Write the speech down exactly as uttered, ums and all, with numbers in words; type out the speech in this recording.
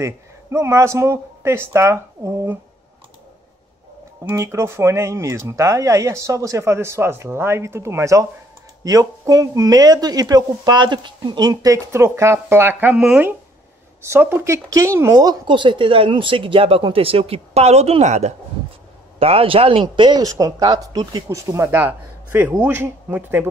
No máximo testar o, o microfone aí mesmo, tá? E aí é só você fazer suas lives e tudo mais, ó. E eu com medo e preocupado em ter que trocar a placa mãe, só porque queimou, com certeza, não sei que diabo aconteceu, que parou do nada, tá? Já limpei os contatos, tudo que costuma dar ferrugem, muito tempo.